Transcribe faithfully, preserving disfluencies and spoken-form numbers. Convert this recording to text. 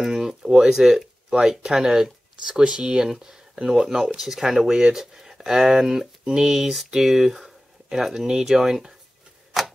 Um, what is it, like kind of squishy and, and whatnot, which is kind of weird. Um, knees do in at the knee joint.